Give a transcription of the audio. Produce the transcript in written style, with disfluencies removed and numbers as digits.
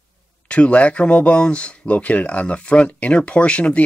Two lacrimal bones located on the front inner portion of the